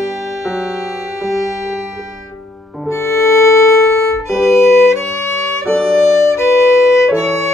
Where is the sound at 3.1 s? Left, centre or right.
Left.